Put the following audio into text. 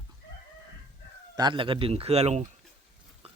ตัดแล้วก็ดึงเครือลง